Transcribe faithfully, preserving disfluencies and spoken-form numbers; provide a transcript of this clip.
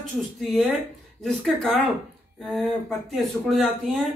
चूसती है, जिसके कारण पत्तियां सिकुड़ जाती हैं।